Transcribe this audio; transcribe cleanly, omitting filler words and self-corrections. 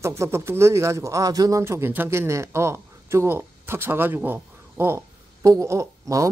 똑똑똑똑 내려가지고, 아, 저 난초 괜찮겠네. 저거 탁 사가지고, 보고, 마음.